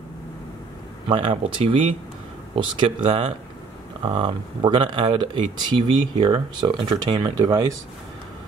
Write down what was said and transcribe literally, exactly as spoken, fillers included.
My Apple T V, we'll skip that. Um, we're gonna add a T V here, so entertainment device.